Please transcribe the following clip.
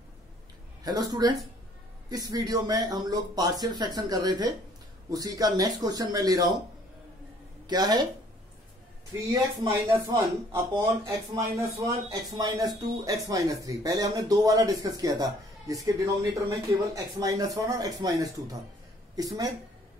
Hello students, इस video में हम लोग पार्शियल फ्रैक्शन कर रहे थे, उसी का नेक्स्ट क्वेश्चन मैं ले रहा हूं। क्या है? 3x minus 1 upon x minus 1 x minus 2 x minus 3। पहले हमने दो वाला डिस्कस किया था जिसके डिनोमिनेटर में केवल x minus 1 और x minus 2 था। इसमें